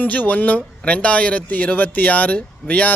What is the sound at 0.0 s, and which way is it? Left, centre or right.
Speech, left.